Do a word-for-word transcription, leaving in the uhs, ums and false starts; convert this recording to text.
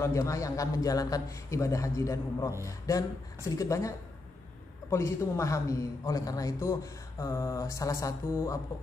Jamaah yang akan menjalankan ibadah haji dan umroh. Iya. Dan sedikit banyak polisi itu memahami. Oleh karena itu eh, salah satu.